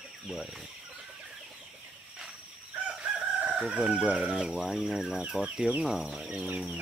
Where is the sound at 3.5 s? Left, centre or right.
Centre.